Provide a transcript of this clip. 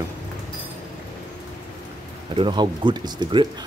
I don't know how good is the grip.